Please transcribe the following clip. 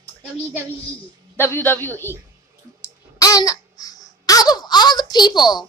WWE. WWE. And out of all the people